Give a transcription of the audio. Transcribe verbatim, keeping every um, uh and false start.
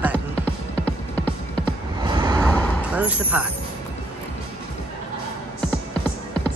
Button. Close the pot.